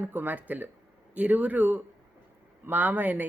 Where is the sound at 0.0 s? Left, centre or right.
Right.